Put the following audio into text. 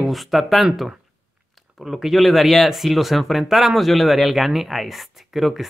Gusta tanto. Por lo que yo le daría, si los enfrentáramos, yo le daría el gane a este. Creo que